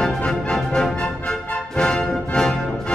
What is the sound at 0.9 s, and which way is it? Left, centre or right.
Music, left.